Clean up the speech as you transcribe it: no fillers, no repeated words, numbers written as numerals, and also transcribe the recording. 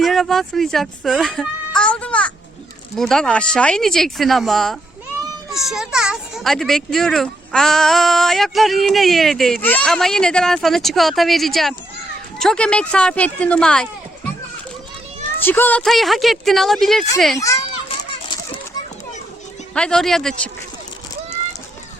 Yere basmayacaksın. Aldım ha. Buradan aşağı ineceksin ama. Şuradan. Hadi bekliyorum. Aa, ayakların yine yere değdi. Ama yine de ben sana çikolata vereceğim. Çok emek sarf ettin Umay. Çikolatayı hak ettin, alabilirsin. Hadi oraya da çık.